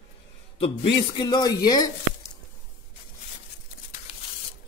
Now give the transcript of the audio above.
तो 20 किलो ये।